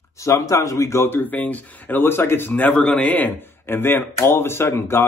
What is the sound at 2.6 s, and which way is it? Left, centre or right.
A man's voice, centre.